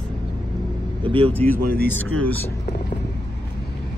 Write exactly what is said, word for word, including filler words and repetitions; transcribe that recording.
You'll be able to use one of these screws.